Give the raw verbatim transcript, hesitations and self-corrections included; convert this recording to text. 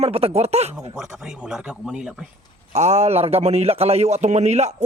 Man patag kwarta. Ano ko kwarta, pre? Mularga ko Manila, pre. Ah, larga Manila, kalayo atong Manila.